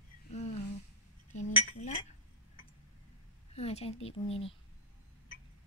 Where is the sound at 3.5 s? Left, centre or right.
Centre.